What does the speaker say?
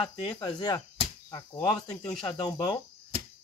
Bater, fazer a cova, tem que ter um enxadão bom.